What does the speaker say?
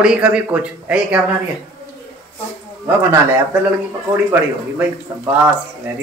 कभी कुछ। ये क्या बना रही है? वह बना ले अब तो लड़की पकौड़ी बड़ी होगी भाई, शाबाश, वेरी।